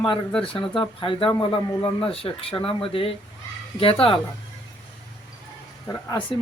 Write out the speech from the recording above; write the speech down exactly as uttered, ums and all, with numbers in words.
मार्गदर्शनाचा फायदा मला मुलांना शिक्षणामध्ये घेता आला. तर असे.